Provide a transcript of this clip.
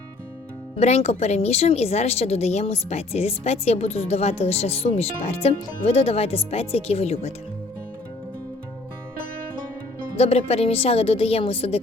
Добренько перемішуємо і зараз ще додаємо спеції. Зі спецій я буду додавати лише суміш перців, ви додавайте спеції, які ви любите. Добре перемішали, додаємо сюди.